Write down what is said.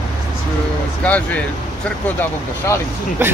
Kaže, crko da Bog da šalim se.